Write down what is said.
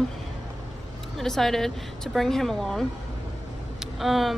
I decided to bring him along.